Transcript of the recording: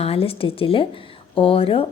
4 സ്റ്റിച്ചിൽ ഓരോ